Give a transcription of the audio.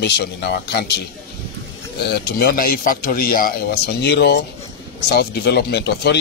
In our country. Tumeona hii factory ya Ewaso Nyiro South Development Authority.